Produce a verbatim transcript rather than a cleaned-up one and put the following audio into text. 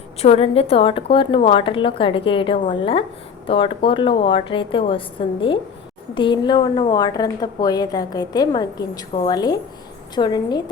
చూడండి, తోటకూరని వాటర్లో కడిగేయడం వల్ల తోటకూరలో వాటర్ అయితే వస్తుంది. దీనిలో ఉన్న వాటర్ అంతా పోయేదాకైతే మగ్గించుకోవాలి. చూడండి.